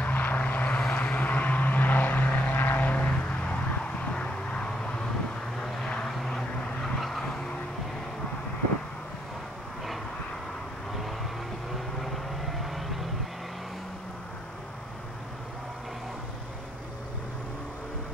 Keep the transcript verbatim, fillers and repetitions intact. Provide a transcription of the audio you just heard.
(no speech)